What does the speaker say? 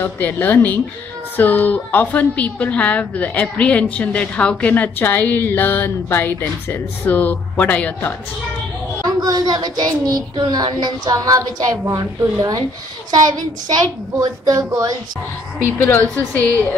Of their learning. So often people have the apprehension that how can a child learn by themselves? So what are your thoughts? Some goals are which I need to learn and some are which I want to learn. So I will set both the goals. People also say